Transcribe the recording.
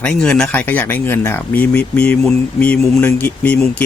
ได้เงินนะใครก็อยากได้เงินนะครับมีมุมหนึ่งมีมุมกิน